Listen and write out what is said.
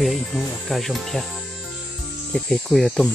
Yog ib hnub uas kaj zoo thiab, ces peb kuj yuav tuaj mus.